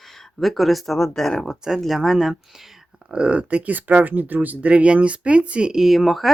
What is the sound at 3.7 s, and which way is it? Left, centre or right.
Speech, right.